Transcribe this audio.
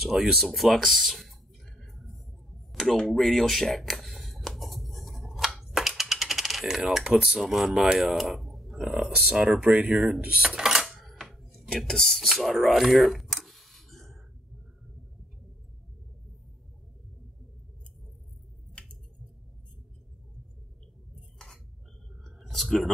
So I'll use some flux. Good old Radio Shack. And I'll put some on my solder braid here and just get this solder out here. It's good enough.